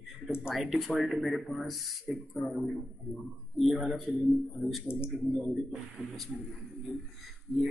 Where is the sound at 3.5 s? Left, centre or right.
Centre.